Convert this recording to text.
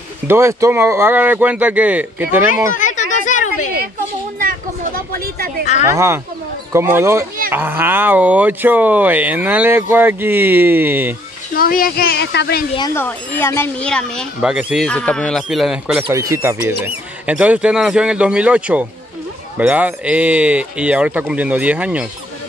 Dos estómagos, hágale cuenta que tenemos... Estos dos ceros, ve. Es como dos bolitas de... Ajá. Como dos... Ajá, 8. Énale, cuaqui. No, fíjese que está aprendiendo y ya me mírame. Va que sí, se está poniendo las pilas en la escuela esta bichita, fíjese. Entonces usted nació en el 2008, ¿verdad? Y ahora está cumpliendo 10 años.